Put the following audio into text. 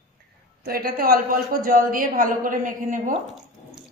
তো এটাতে অল্প অল্প জল দিয়ে ভালো করে মেখে নেব।